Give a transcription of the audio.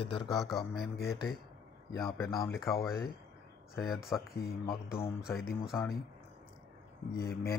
दरगाह का main gate है। यहाँ पे नाम लिखा हुआ है सैयद सखी मखदूम सईदी मुसानी। ये मेन।